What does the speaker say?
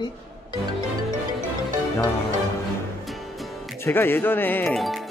야, 제가 예전에